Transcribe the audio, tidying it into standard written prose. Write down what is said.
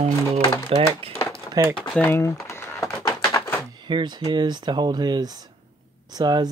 Own little backpack thing. Here's his to hold his size.